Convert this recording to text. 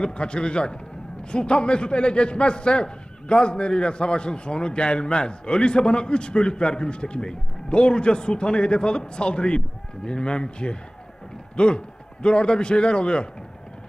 Kaçıracak. Sultan Mesut ele geçmezse Gazneli ile savaşın sonu gelmez. Öyleyse bana 3 bölük ver Gümüştekin Bey. Doğruca sultanı hedef alıp saldırayım. Bilmem ki. Dur, dur, orada bir şeyler oluyor.